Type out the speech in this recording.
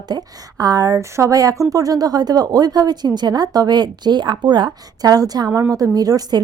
আর সবাই এখন পর্যন্ত হয়তো বা ওইভাবে চিনছে না, তবে যেই আপুরা যারা হচ্ছে আমার মতো মিরর সেল।